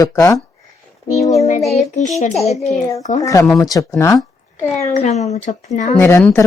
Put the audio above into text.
యొక్క నీవు మెల్కీసెదెకు యొక్క క్రమము చొప్పున క్రమము చొప్పున నిరంతర.